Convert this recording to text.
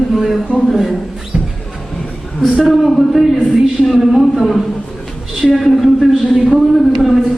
Одною ковдрою. У старому готелі з вічним ремонтом, що як не крути, вже ніколи не виправить.